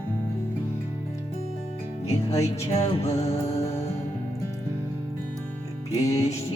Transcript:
Niechaj ciała pieśni.